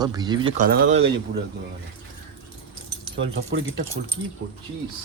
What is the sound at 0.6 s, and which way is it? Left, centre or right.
Speech, right.